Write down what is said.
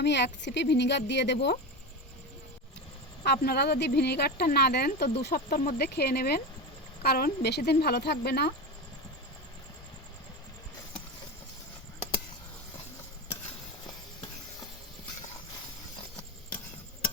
আমি এক ছিপি ভিনিগার দিয়ে দেব। আপনারা যদি ভিনিগারটা না দেন তো 2 সপ্তাহের মধ্যে খেয়ে নেবেন, কারণ বেশি দিন ভালো থাকবে না।